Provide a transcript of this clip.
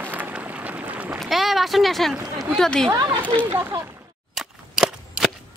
এ বাসন নিয়ে আসেন, উঠো দি।